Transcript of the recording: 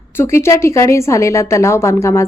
चुकीच्या ठिकाणी झालेला तलाव बांधकामाचा.